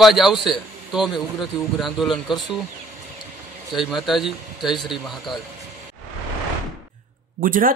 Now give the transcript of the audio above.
અવાજ આવશે તો અમે ઉગ્રથી ઉગ્ર આંદોલન કરશું. જય માતાજી, જય શ્રી મહાકાલ. ગુજરાત.